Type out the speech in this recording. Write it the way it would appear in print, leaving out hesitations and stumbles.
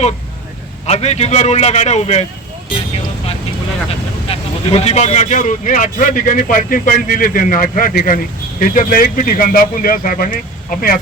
आजही किजवा रोडला गाड्या उभ्या आहेत. मोतीबाग नाक्यावर नाही, 18 ठिकाणी पार्किंग पॉईंट दिले त्यांना, 18 ठिकाणी. त्याच्यातलं एक बी ठिकाण दाखवून द्या साहेबांनी. आपण.